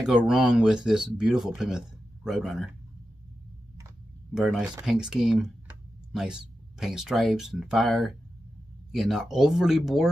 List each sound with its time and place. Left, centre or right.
0.0 s speech: centre
4.3 s speech: centre